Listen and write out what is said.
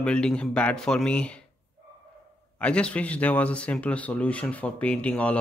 Building bad for me. I just wish there was a simpler solution for painting all